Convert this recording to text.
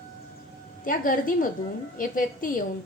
त्या गर्दीमधून एक व्यक्ती येऊन.